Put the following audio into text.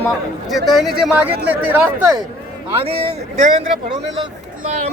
जे त्यांनी जे मागितले ते रास्त आहे आणि देवेंद्र फडणवीसला.